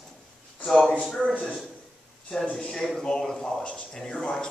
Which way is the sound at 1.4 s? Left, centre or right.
Centre.